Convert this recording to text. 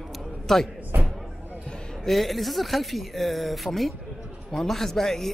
طيب الازاز الخلفي فاميه، وهنلاحظ بقى إيه.